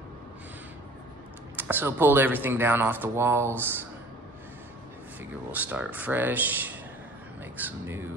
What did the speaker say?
So pulled everything down off the walls. Figure we'll start fresh, make some new